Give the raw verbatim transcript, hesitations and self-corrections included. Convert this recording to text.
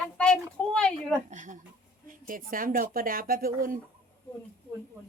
ยังเต็มถ้วยอยู่เลย เห็ดสามดอกประดาไปไปอุ่น อุ่นอุ่นอุ่น